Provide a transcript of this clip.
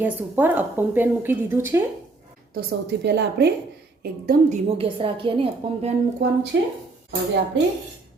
Gas ઉપર appam pen મૂકી દીધું છે. તો સૌથી પહેલાં આપણે એકદમ ધીમો ગેસ રાખી અને અપ્પમ પેન મૂકવાનું છે. હવે આપણે